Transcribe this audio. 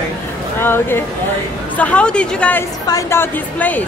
Oh, okay. So how did you guys find out this place?